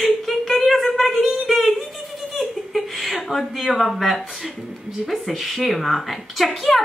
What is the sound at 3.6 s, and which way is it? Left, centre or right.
Speech, centre.